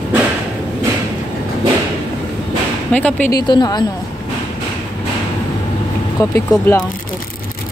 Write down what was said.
May kape dito na ano. Kopiko Blanco.